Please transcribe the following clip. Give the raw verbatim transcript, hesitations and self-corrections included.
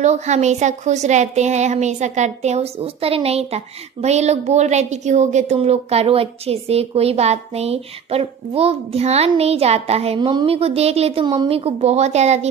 लोग हमेशा खुश रहते हैं, हमेशा करते हैं, उस उस तरह नहीं था। भैया लोग बोल रहे थे कि हो गए तुम लोग करो अच्छे से, कोई बात नहीं, पर वो ध्यान नहीं जाता है। मम्मी को देख ले तो मम्मी को बहुत याद आती।